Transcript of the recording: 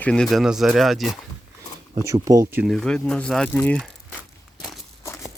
Він іде на заряді. Бачу, полки не видно задньої.